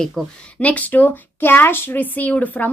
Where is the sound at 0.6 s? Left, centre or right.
Left.